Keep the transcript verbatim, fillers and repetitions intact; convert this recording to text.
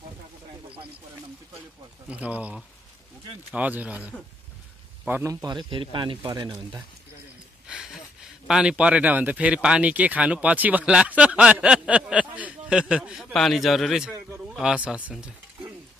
हो, हजुर हजुर, पर्नु पनि पऱ्यो फेरि। पानी परेन भने त, पानी परेन भने त फेरि पानी के खानु पछि होला। पानी जरुरी छ। हस् हस्, हुन्छ।